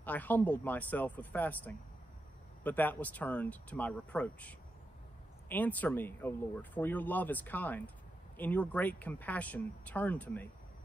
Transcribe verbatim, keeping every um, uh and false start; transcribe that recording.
I humbled myself with fasting, but that was turned to my reproach. Answer me, O Lord, for your love is kind. In your great compassion, turn to me.